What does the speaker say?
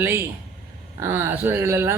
அசுரர்களெல்லாம்.